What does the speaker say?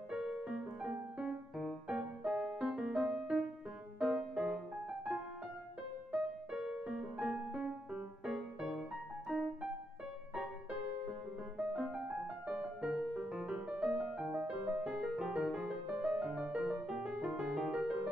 (no speech)